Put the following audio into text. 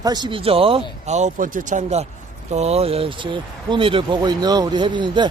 82죠. 아홉 번째 참가. 또 역시 후미를 보고 있는 우리 혜빈인데.